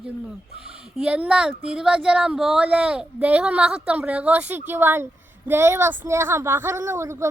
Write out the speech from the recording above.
എന്നാൽ തിരുവചനം പോലെ ദൈവമഹത്വം പ്രഘോഷിക്കുവാൻ, ദൈവസ്നേഹം പകർന്നു കൊടുക്കുവാൻ.